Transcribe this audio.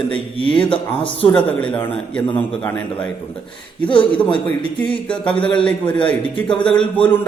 ഏത് ആസുരതകളിലാണ് എന്ന് നമുക്ക് കാണേണ്ടതായിട്ടുണ്ട്. ഇത് ഇപ്പോൾ ഇടുക്കി കവിതകളിലേക്ക് വരിക. ഇടുക്കി കവിതകളിൽ പോലും.